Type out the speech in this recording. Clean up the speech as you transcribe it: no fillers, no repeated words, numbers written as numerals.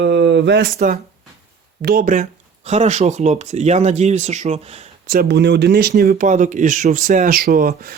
Веста. Добре, хорошо, хлопці. Я надіюся, що це був не одиничний випадок і що все, що.